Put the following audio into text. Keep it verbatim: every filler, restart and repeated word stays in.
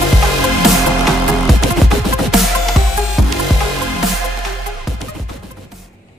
(no speech)